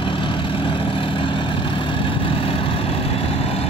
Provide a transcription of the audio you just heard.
(no speech)